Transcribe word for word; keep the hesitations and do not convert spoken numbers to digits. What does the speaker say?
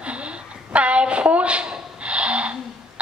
I push.